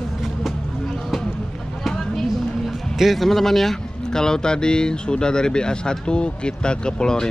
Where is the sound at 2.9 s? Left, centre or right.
Centre.